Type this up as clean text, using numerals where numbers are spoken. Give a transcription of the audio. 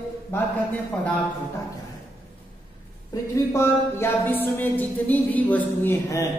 बात करते हैं पदार्थ होता क्या है। पृथ्वी पर या विश्व में जितनी भी वस्तुएं हैं।